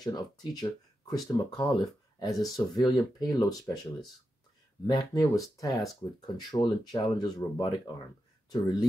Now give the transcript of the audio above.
Of teacher Christa McAuliffe as a civilian payload specialist. McNair was tasked with controlling Challenger's robotic arm to release.